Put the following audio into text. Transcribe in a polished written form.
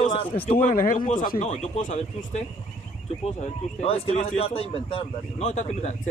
Estuvo en el ejército, sí. No, yo puedo saber que usted. No, es que no se trata de inventar, Darío. No se trata de inventar.